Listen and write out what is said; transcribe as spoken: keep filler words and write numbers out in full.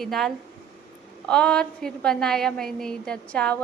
दाल और फिर बनाया मैंने इधर चावल।